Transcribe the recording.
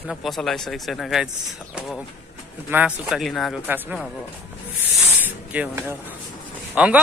पसल आइसकेको छैन गाइज। अब मासु चाहिँ लिन आएको खासमा, अब के हुने हो अङ्कल।